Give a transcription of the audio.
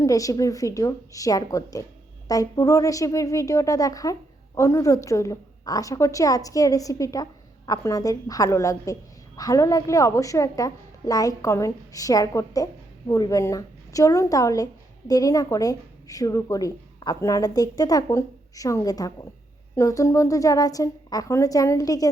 রেসিপির video share করতে, তাই পুরো রেসিপির ভিডিওটা দেখার অনুরোধ রইল। আশা করছি আজকের রেসিপিটা আপনাদের ভালো লাগবে। ভালো লাগলে অবশ্যই একটা like, comment, share করতে ভুলবেন না। চলুন তাহলে দেরি না করে শুরু করি। আপনারা দেখতে থাকুন, সঙ্গে থাকুন। নতুন বন্ধু যারা আছেন, এখনও চ্যানেলটিকে